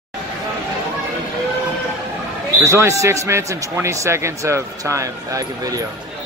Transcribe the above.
There's only 6 minutes and 20 seconds of time that I can video.